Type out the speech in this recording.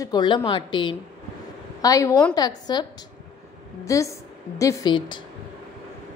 கொள்ள மாட்டேன். I won't accept this defeat.